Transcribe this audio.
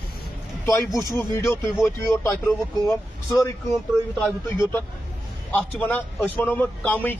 تۄہہِ وٕچھوٕ ویٖڈیو، تُہۍ وٲتِو یور، تۄہہِ ترٛٲوٕ کٲم، سٲرٕے کٲم ترٛٲوِتھ آیوٕ تُہۍ یوٚتَتھ۔ اَتھ چھِ وَنان، أسۍ وَنو وۄنۍ کَمٕے۔